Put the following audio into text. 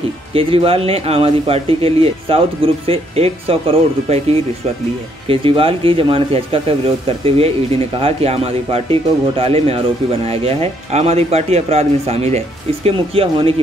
कि केजरीवाल ने आम आदमी पार्टी के लिए साउथ ग्रुप से 100 करोड़ रुपए की रिश्वत ली है। केजरीवाल की जमानत याचिका का विरोध करते हुए ईडी ने कहा कि आम आदमी पार्टी को घोटाले में आरोपी बनाया गया है। आम आदमी पार्टी अपराध में शामिल है। इसके मुखिया होने की।